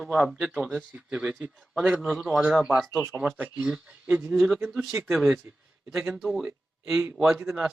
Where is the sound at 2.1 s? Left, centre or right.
Centre.